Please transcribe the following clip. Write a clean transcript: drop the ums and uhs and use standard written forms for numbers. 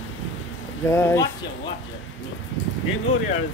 Guys. Watch, watch. They know they are.